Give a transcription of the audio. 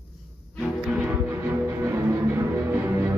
(no speech)